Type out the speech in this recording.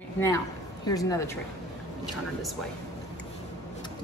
Now, here's another trick. Let me turn her this way.